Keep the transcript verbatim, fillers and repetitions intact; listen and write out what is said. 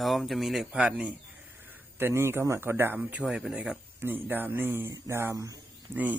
ล้อมันจะมีเหล็กพาดนี่ แต่นี่เขาเหมือนเขาดามช่วยไปเลยครับ นี่ดามนี่ดามนี่